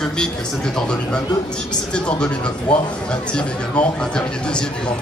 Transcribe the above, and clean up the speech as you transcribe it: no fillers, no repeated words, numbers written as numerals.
Mick, c'était en 2022, Tim, c'était en 2023. Tim également a terminé deuxième du Grand